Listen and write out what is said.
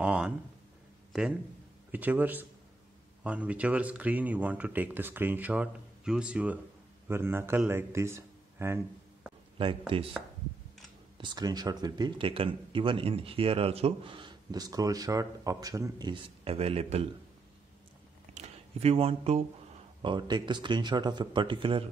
On, then on whichever screen you want to take the screenshot, use your knuckle like this and like this. The screenshot will be taken. Even in here also the scrollshot option is available. If you want to take the screenshot of a particular